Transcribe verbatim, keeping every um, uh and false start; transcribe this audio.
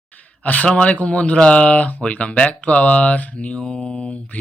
আসসালামু আলাইকুম বন্ধুরা, welcome back to our new.